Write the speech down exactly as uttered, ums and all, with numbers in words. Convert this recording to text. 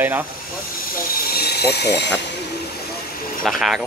เลยเนาะ โคตรโหดครับ ราคาก็